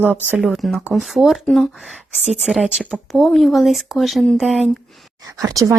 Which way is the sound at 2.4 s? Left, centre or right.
Centre.